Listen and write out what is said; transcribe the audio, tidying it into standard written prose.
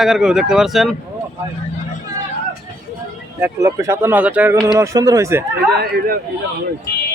টাকার গরু দেখতে পাচ্ছেন, 1,57,000 টাকার গরু অনেক সুন্দর হয়েছে। এটা ভালো।